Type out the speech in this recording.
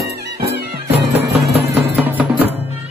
(no speech)